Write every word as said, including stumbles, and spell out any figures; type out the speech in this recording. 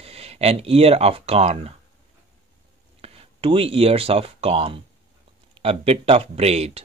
An ear of corn, two ears of corn, a bit of bread.